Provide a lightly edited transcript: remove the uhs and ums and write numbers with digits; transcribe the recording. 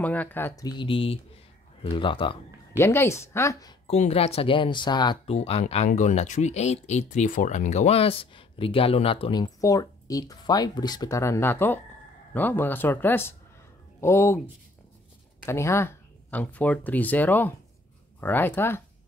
Mga ka 3D Lotto. Yan guys, ha? Congrats again sa ato ang angle na 38834 aming gawas. Regalo nato ning 485, respetaran nato, no, mga kasortres. O kaniha ang 430. Alright ha.